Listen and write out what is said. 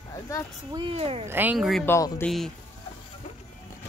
That's weird. Angry Baldi.